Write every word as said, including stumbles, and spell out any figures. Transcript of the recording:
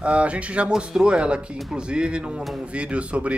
A gente já mostrou ela aqui, inclusive, num, num vídeo sobre